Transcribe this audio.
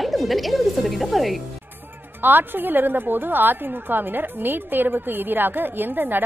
5 முதல் 70% வரை. ஆட்சியில் இருந்தபோது அதிமுகவினர் நீட் தேர்வுக்கு எதிராக எந்த